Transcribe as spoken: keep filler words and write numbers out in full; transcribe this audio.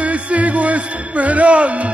Y sigo esperando.